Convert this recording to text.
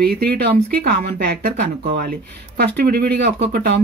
ఈ 3 టర్మ్స్కి common factor కనుక్కోవాలి. First విడివిడిగా ఒక్కొక్క టర్మ్.